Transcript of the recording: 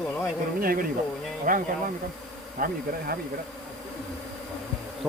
ตัวน้อย ตัวมันใหญ่กว่านี้บ่ วางก่อน วางก่อน หาไปอีกก็ได้ หาไปอีกก็ได้